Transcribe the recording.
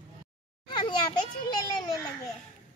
हम यहाँ पे झूले लेने लगे।